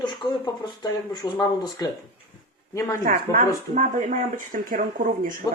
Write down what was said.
Do szkoły po prostu tak jakby szło z mamą do sklepu. Nie ma nic, Tak, po prostu. Mają być w tym kierunku również chyba.